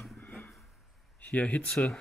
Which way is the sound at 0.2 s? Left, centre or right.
Left.